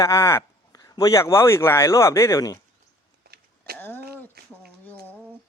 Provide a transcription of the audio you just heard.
ะอาดบ่อยากเว้าอีกหลายรอบเด้เดี๋ยวนี้ เออถูอยู่